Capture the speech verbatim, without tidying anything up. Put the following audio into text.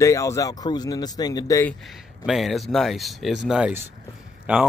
I was out cruising in this thing today. Man, it's nice. It's nice. I don't